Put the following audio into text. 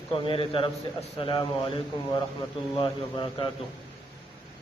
को मेरे तरफ से अस्सलाम वालेकुम व रहमतुल्लाहि व बरकातुहू।